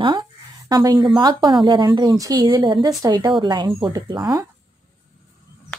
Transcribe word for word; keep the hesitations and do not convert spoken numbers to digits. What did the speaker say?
நம்ம இங்கே மார்க் பண்ணோம் இல்லையா ரெண்டரை இன்ச்சுக்கு, இதுலேருந்து ஸ்ட்ரைட்டாக ஒரு லைன் போட்டுக்கலாம்.